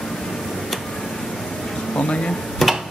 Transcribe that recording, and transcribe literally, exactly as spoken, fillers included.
Spanningen.